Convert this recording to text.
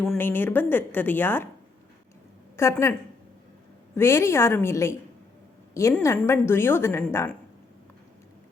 உன்னை நிர்பந்தித்தது யார்? கர்ணன். வேறு யாரும் இல்லை, என் நண்பன் துரியோதனன்தான்.